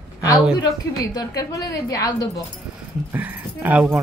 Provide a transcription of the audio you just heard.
ଆଉ ବି ରଖିବି, ଦରକାର ପଡ଼ିଲେ ଦେବି, ଆଉ ଦବ। ଆଉ କ'ଣ?